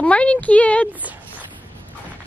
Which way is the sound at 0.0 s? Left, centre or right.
Centre.